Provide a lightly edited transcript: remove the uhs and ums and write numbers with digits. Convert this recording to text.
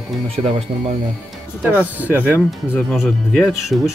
Powinno się dawać normalnie. I teraz ja wiem, że może 2-3 łyżki.